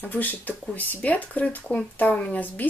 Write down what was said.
Вышить такую себе открытку. Та у меня с